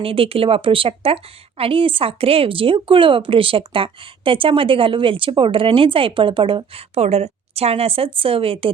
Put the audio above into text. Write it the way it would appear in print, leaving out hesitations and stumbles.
देखील वापरू शकता आणि साखरेऐवजी गूळ वापरू शकता. त्याच्यामध्ये घालू वेलची पावडर आणि जायफळ पावडर, छान असं चव येते.